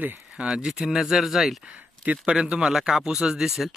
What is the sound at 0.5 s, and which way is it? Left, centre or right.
Speech, centre.